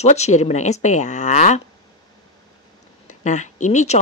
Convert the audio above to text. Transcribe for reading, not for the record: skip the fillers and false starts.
Swatch dari benang SP ya. Nah, ini